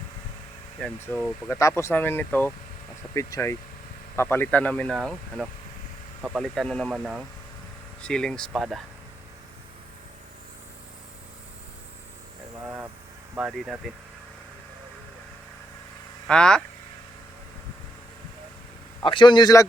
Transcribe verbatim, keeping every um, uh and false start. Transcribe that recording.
Yan, so pagkatapos namin nito sa pichay, papalitan namin ng ano, papalitan na naman ng siling espada. Yan, mga body natin. Ha? Action nyo sila.